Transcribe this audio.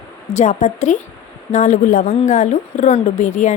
జాపత్రి, 4 లవంగాలు, 2 బిర్యానీ.